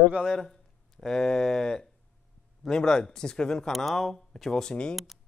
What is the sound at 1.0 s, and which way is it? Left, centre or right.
Speech, centre.